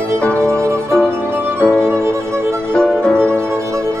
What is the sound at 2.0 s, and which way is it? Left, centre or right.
Music, right.